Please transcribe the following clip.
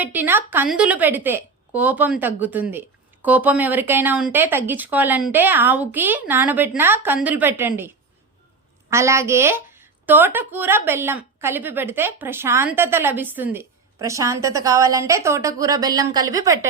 నానబెట్టిన కందులు పెడితే కోపం తగ్గుతుంది. కోపం ఎవరికైనా ఉంటే తగ్గించుకోవాలంటే ఆవుకి నానబెట్టిన కందులు పెట్టండి. అలాగే తోటకూర బెల్లం కలిపి పెడితే ప్రశాంతత లభిస్తుంది. ప్రశాంతత కావాలంటే తోటకూర బెల్లం కలిపి పెట్టండి.